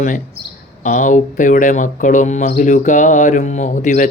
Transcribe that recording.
ആ ഉപ്പയുടെ മക്കളും മഹ്ലുകാരും ഓതി.